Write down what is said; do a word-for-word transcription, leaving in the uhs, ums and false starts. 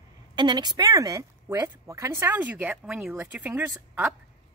And then experiment with what kind of sounds you get when you lift your fingers up.